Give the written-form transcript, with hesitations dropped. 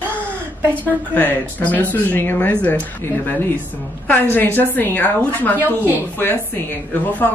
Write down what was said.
Pat McGrath. Pat, tá meio sujinha, mas é. Ele é belíssimo. Ai, gente, assim, a última tour foi assim. Eu vou falar.